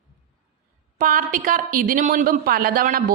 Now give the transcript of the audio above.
പാർട്ടിക്കാർ ഇതിനു മുൻപും പലതവണ.